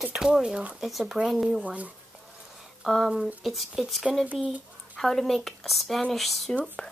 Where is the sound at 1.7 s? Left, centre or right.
Right.